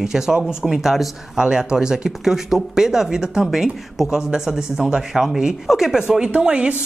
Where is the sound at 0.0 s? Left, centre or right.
Centre.